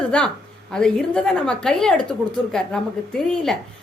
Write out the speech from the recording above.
தான், அதை இருந்ததை நம்ம கையில எடுத்து கொடுத்துருக்கார். நமக்கு தெரியல.